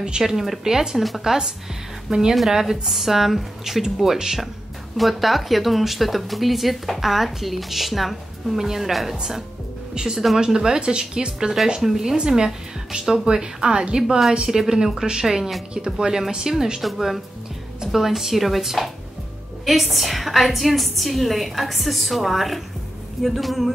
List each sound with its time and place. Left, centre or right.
0.2 s a woman's voice: centre
14.6 s speech: centre
16.8 s speech: centre